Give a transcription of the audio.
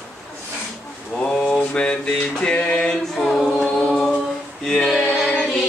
我们的天父，愿。